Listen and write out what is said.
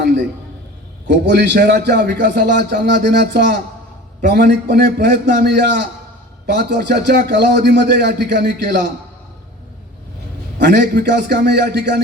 आणले. खोपोली शहराच्या विकासाला चालना देण्याचा प्रामाणिकपणे प्रयत्न आम्ही या 5 वर्षाच्या कालावधीमध्ये या ठिकाणी केला. अनेक विकास कामे या ठिकाणी.